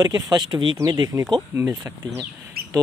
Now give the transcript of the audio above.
के first week में देखने को मिल सकती हैं। तो।